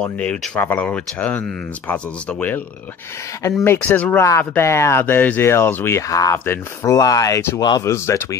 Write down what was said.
No traveller returns, puzzles the will, and makes us rather bear those ills we have than fly to others that we